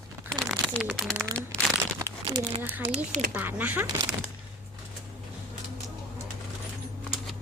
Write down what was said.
ขนมจีบนะ อยู่ในราคา 20 บาทนะคะ